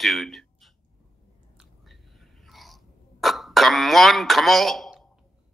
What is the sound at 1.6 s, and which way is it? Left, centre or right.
Cough, centre.